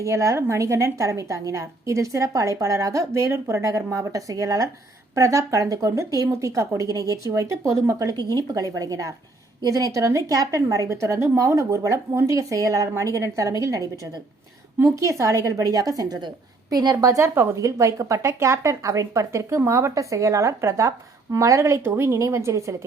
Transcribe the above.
செயலாளர் மணிகண்டன் தலைமை தாங்கினார். இதில் சிறப்பு அழைப்பாளராக வேலூர் புறநகர் மாவட்ட செயலாளர் பிரதாப் கலந்து கொண்டு தேமுதிக கொடியினை ஏற்றி வைத்து பொதுமக்களுக்கு இனிப்புகளை வழங்கினார். இதனைத் தொடர்ந்து கேப்டன் மறைவு தொடர்ந்து மௌன ஊர்வலம் ஒன்றிய செயலாளர் மணிகண்டன் தலைமையில் நடைபெற்றது. முக்கிய சாலைகள் வழியாக சென்றது. பின்னர் பஜார் பகுதியில் வைக்கப்பட்ட கேப்டன் அவரின் படத்திற்கு மாவட்ட செயலாளர் பிரதாப் மலர்களை தூவி நினைவஞ்சலி செலுத்தினார்.